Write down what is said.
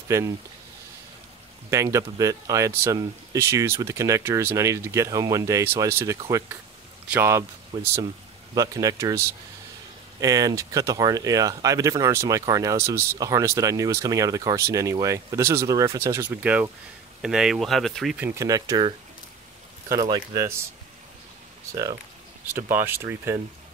Been banged up a bit. I had some issues with the connectors and I needed to get home one day, so I just did a quick job with some butt connectors and cut the harness. Yeah, I have a different harness in my car now. This was a harness that I knew was coming out of the car soon anyway. But this is where the reference sensors would go, and they will have a 3-pin connector kind of like this. So just a Bosch 3-pin.